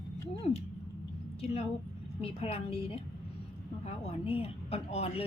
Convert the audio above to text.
กินแล้วมีพลังดีเนี่ย มะพร้าวอ่อนเนี่ย อ่อนๆเลย